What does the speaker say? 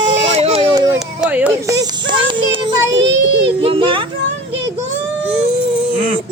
ओय ओय ओय ओय ओय ओय. किती स्ट्रॉंग आहे बाई, किती मम्मा. स्ट्रॉंग आहे गो.